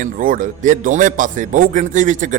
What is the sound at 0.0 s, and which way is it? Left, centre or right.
Music, right.